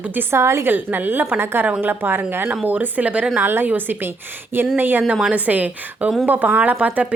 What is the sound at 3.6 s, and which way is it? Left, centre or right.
A woman's voice, right.